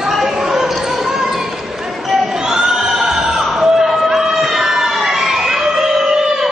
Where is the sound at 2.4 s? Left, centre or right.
Centre.